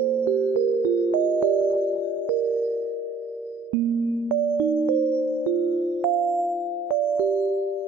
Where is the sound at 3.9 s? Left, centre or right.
Right.